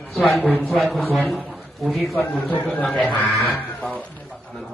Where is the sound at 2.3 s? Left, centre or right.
Left.